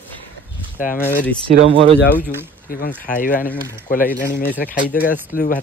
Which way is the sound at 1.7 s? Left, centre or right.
Centre.